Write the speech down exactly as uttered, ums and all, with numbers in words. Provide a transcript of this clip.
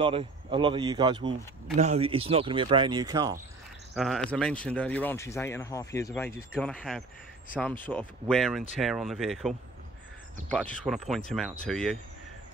A lot of, a lot of you guys will know it's not gonna be a brand new car. Uh, as I mentioned earlier on, she's eight and a half years of age. It's gonna have some sort of wear and tear on the vehicle, but I just wanna point them out to you.